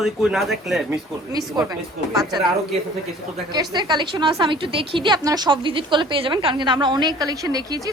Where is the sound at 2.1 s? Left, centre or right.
Centre.